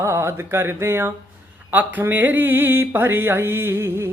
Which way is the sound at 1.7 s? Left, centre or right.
Right.